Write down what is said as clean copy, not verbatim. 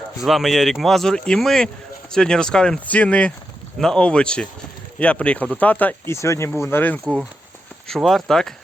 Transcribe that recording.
З вами я, Рік Мазур, і ми сьогодні розкажемо ціни на овочі. Я приїхав до тата і сьогодні був на ринку Шувар, так?